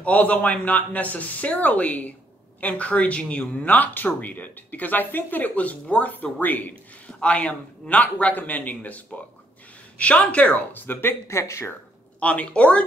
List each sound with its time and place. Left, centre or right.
0.0 s speech: left
10.7 s speech: left
11.2 s speech: left
12.2 s speech: left